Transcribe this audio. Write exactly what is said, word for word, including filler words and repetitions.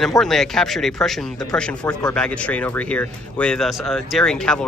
And importantly, I captured a Prussian, the Prussian fourth Corps baggage train over here with a, a daring cavalry.